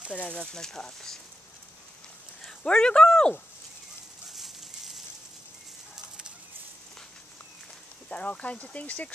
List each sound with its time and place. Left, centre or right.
0.1 s speech: left
0.5 s speech: centre
2.4 s speech: centre
4.3 s a sound: centre
8.1 s speech: left